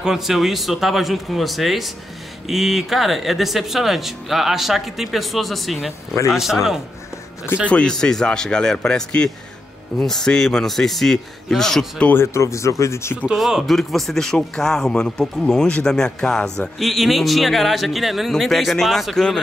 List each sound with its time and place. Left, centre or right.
0.0 s speech: centre
7.7 s speech: centre
12.0 s speech: centre
12.4 s speech: left
13.4 s speech: centre